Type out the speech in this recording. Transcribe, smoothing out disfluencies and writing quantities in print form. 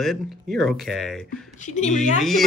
You're okay. She didn't react to